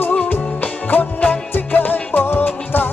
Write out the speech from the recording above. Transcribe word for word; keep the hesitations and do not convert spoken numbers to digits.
คนนั้นที่เคยมองตา